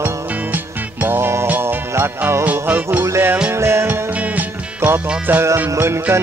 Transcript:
မွၵ်ႇလၢတ်ႈဢဝ်ႁႂ်ႈႁူႉလႅင်းလႅင်း ၵွပ်ႈၸႂ်ဢမ်ႇမိူၼ်ၵၼ်